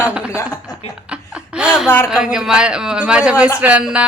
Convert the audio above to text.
मुलगा. हा, बारका मुलगा. माझ्या मिस्टरांना.